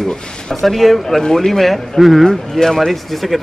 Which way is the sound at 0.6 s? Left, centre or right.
Centre.